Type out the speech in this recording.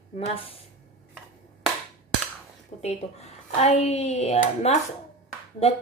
Mashed potato. I mash the